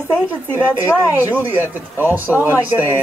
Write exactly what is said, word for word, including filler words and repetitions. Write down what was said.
Agency, that's right. and, And Julie at the, also Oh my understands.